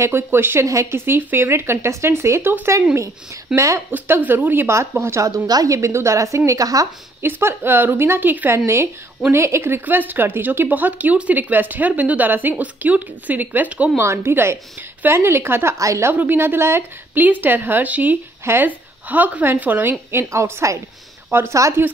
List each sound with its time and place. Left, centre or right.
0.0 s speech: right
0.7 s speech: right
1.0 s speech: right
3.5 s speech: right
3.9 s speech: right
4.6 s speech: right
5.3 s a woman's voice: right
7.2 s speech: right
13.9 s speech: right
16.1 s speech: right
18.4 s speech: right
18.7 s speech: right